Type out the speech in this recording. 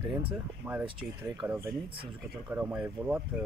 Experiență, mai ales cei trei care au venit, sunt jucători care au mai evoluat.